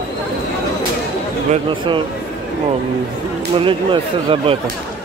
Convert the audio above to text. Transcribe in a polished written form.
Видно, що, ну, людьми все забито.